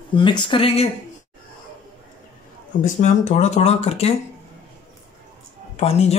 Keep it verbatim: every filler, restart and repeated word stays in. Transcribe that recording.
Mix करेंगे। अब इसमें हम थोड़ा थोड़ा करके पानी जो।